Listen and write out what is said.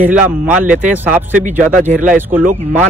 जहरीला मान लेते हैं, सांप से भी ज्यादा जहरीला इसको लोग मान।